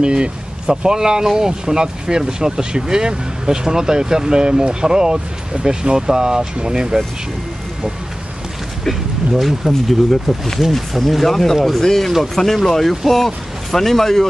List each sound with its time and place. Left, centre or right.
0.0 s speech: right
9.4 s speech: centre